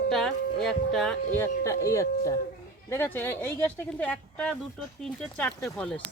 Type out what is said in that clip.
একটা, এই একটা, এই একটা, এই একটা, দেখেছো? এই গাছটা কিন্তু একটা, দুটো, তিনটে, চারটে ফল এসছে।